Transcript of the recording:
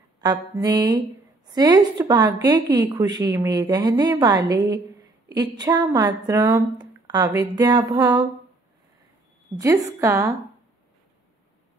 अपने श्रेष्ठ भाग्य की खुशी में रहने वाले इच्छा मात्रम अविद्या भव। जिसका।